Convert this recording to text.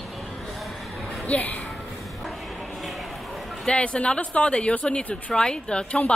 Yeah. There is another store that you also need to try, the Tiong.